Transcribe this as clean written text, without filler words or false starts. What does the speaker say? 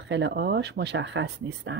آش مشخص نیستن.